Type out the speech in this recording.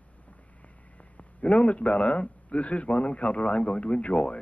You know, Mr. Banner, this is one encounter I'm going to enjoy.